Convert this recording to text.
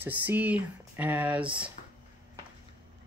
To see as